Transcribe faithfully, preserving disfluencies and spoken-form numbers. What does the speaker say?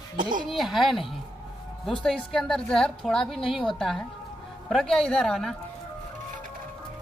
लेकिन ये है नहीं दोस्तों, इसके अंदर जहर थोड़ा भी नहीं होता है। प्रज्ञा इधर आना।